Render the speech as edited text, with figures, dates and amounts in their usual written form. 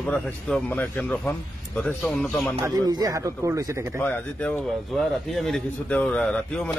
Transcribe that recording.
স্বাস্থ্য মানে কেন্দ্ৰখন যথেষ্ট উন্নত মানদণ্ডৰ। আজি নিজে হাতত কৰি লৈছে তেখেতে। হয়, আজি তেওঁ যোৱা ৰাতি আমি দেখিছো, তেওঁ ৰাতিও মানে।